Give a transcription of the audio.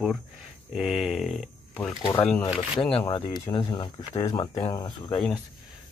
Por el corral en donde los tengan o las divisiones en las que ustedes mantengan a sus gallinas.